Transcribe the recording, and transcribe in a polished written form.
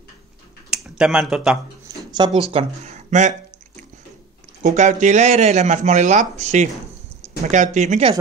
Tämän sapuskan. Me kun käytiin leireilemässä, mä olin lapsi. Me käytiin, mikä se